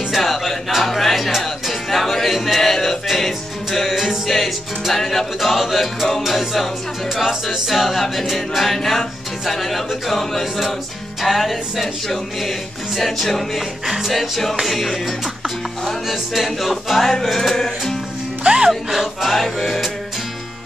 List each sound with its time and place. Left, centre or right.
0.1 s music: centre
3.9 s music: centre
13.8 s music: centre
17.0 s music: centre
18.4 s speech: right
18.7 s music: centre